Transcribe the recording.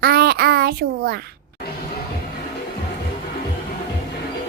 ไออาชัว